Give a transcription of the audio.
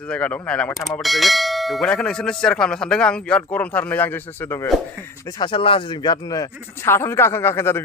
जायगा दं, नायलांबाय था माबायदि जायो। दुगैनायखौ नोंसोरनो शेयार खालामनो सानदों आं। बिराद गरमथार नै, आंजों सोर सोर दङ नै, सासेया लाजिदों बिरादनो, साथामजों गाखोन गाखोन जादों।